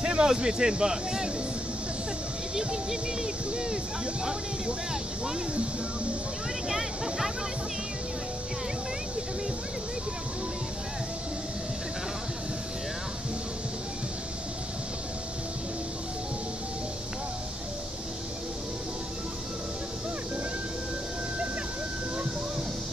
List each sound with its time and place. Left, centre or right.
0.0 s a sound: right
0.3 s speech: right
2.5 s speech: right
6.7 s speech: centre